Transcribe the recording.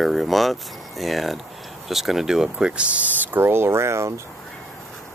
Every month, and just going to do a quick scroll around.